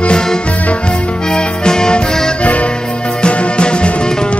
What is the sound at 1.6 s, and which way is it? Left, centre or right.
Music, left.